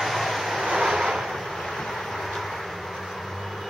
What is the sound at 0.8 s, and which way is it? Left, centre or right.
Waves, centre.